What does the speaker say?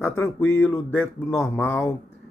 Tá tranquilo, dentro do normal.